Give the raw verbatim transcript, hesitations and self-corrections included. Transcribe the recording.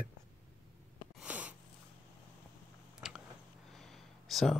So.